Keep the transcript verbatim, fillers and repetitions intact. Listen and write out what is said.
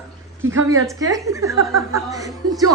কি খাবি আজকে?